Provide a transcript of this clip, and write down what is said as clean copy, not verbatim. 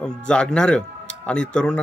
जागणारं आणि तरुणांना.